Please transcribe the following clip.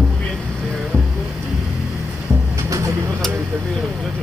Muy bien, le agradezco y cualquier cosa me intermedio los muchachos.